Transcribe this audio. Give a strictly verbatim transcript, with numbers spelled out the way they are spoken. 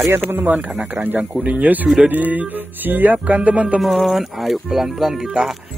Kalian teman-teman, karena keranjang kuningnya sudah disiapkan teman-teman. Ayo pelan-pelan kita.